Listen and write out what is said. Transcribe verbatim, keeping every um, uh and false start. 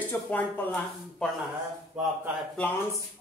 जो पॉइंट पढ़ना पढ़ना है वह आपका है प्लांट्स।